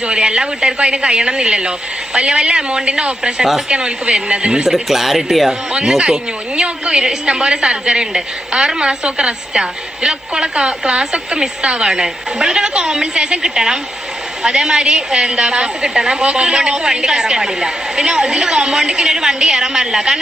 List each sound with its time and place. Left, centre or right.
0.0 s a woman's voice: right
4.6 s speech: centre
6.6 s a woman's voice: right